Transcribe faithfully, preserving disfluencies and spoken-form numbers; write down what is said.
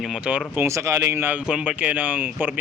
Inyong motor. Kung sakaling nag-convert kayo ng four.